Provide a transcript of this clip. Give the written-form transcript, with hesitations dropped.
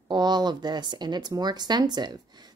All of this, and it's more extensive.